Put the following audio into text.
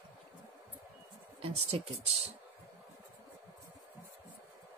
and stick it.